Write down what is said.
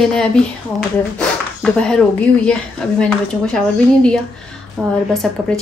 लेना है अभी और दोपहर हो गई हुई है, अभी मैंने बच्चों को शावर भी नहीं दिया और बस अब कपड़े।